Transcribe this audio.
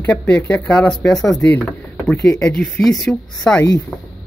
Que é cara as peças dele, porque é difícil sair.